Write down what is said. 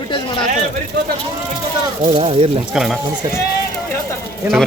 ಹೌದಾ, ಇರಲಿ. ನಮಸ್ಕಾರ ಅಣ್ಣ. ನಮಸ್ಕಾರ.